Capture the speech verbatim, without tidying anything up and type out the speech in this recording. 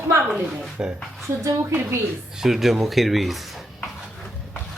মা বলে নাই। হ্যাঁ। সূর্যমুখীর বীজ। সূর্যমুখীর বীজ।